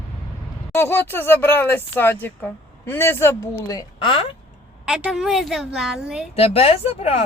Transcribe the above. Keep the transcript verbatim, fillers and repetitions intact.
Кого це забрали з садика? Не забули, а? Это мы забрали. Тебе забрали?